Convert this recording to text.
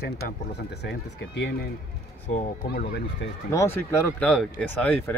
Por los antecedentes que tienen, o cómo lo ven ustedes. No, sí, claro, sabe diferente.